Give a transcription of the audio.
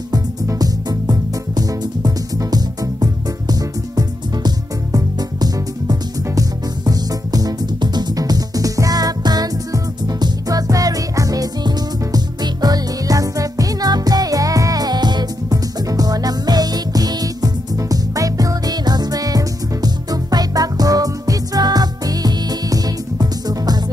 Japan too, it was very amazing. We only lost 15 players, but we're gonna make it by building our strength to fight back home the trophy. So fans.